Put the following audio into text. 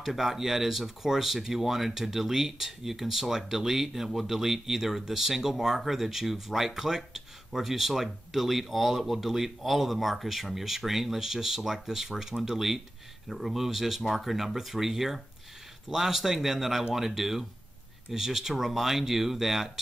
About yet is, of course, if you wanted to delete, you can select delete and it will delete either the single marker that you've right-clicked, or if you select delete all, it will delete all of the markers from your screen. Let's just select this first one, delete, and it removes this marker number 3 here. The last thing then that I want to do is just to remind you that